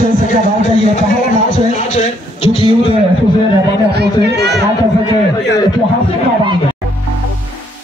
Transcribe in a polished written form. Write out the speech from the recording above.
से का ये पहला मैच है जो कि यूथ एसोसिएशन नेपाली ऐतिहासिक।